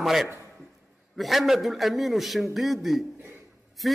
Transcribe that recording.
Mareen Maxamed Alamiin Shinqiidi.